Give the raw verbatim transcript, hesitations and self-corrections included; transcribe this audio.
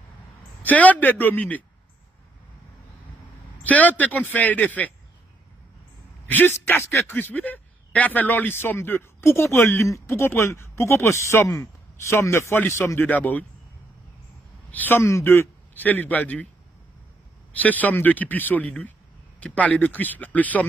Se yo te domine. Se yo te konn fè e defè. Jiskaske Kris vini. E apre lò li Sòm de. Pou konprann, pou konprann, pou konprann Sòm, Sòm nèf, fò li Sòm de dabò, wi. Sòm de, se li pral di, wi. Se Sòm de ki pi solid, wi. Ki pale de Kris, le Sòm.